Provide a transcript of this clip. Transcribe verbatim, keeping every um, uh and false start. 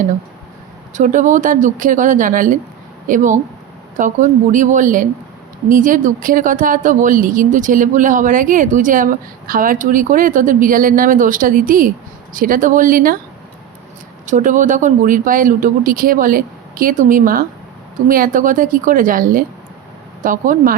ছোটো বউ তার দুঃখের কথা জানালেন এবং তখন বুড়ি বললেন, নিজের দুঃখের কথা তো বললি, কিন্তু ছেলেপুলে হবার আগে তুই যে খাবার চুরি করে তোদের বিড়ালের নামে দোষটা দিতি, সেটা তো বললি না। ছোটো বউ তখন বুড়ির পায়ে লুটোপুটি খেয়ে বলে, কে তুমি মা? তুমি এত কথা কী করে জানলে? তখন মা।